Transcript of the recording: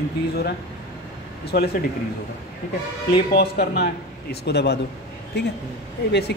Increase हो रहा है, इस वाले से डिक्रीज होगा, ठीक है। प्ले पॉज करना है, इसको दबा दो, ठीक है। ये बेसिक।